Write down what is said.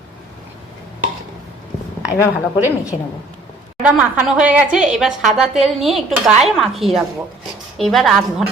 এবার ভালো করে মেখে নেব। এটা মাখানো হয়ে গেছে। এবার সাদা তেল নিয়ে একটু গায়ে মাখিয়ে রাখবো। এবার আধ ঘন্টা।